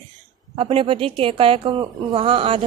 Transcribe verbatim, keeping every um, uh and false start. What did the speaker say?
अपने पति के एकाएक वहां आ।